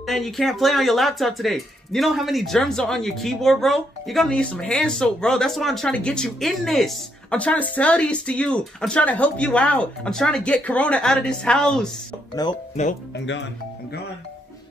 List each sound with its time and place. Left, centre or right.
0.0 s speech: centre
12.8 s speech: left